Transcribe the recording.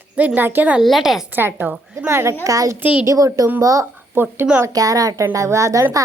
ഇത് ഉണ്ടാക്കിയാൽ നല്ല ടേസ്റ്റാട്ടോ. ഇത് മഴക്കാലത്ത് ഇടി പൊട്ടുമ്പോൾ പൊട്ടി മുളയ്ക്കാറാട്ടോ ഉണ്ടാവുക. അതാണ്.